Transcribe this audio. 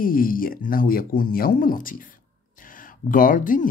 إنه يكون يوم لطيف. Garden.